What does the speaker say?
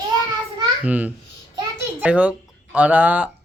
যাই হোক, ওরা।